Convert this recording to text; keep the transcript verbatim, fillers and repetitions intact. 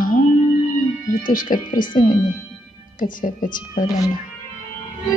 A, tu iškart prisiminei, kad čia apie Čipoliną.